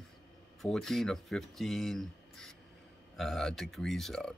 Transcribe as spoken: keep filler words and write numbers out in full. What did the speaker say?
fourteen or fifteen uh, degrees out.